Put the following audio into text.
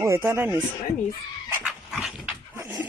Ой, это Арамис. Арамис.